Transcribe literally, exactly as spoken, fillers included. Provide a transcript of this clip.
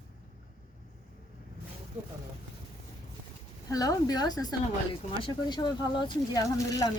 Hello viewers, আসসালামু আলাইকুম। আশা করি সবাই ভালো আছেন। জি আলহামদুলিল্লাহ, আমি।